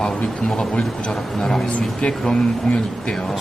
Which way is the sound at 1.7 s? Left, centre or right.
Left.